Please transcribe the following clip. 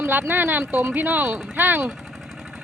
ำหรับหน้าน้ำตมพี่น้องทาง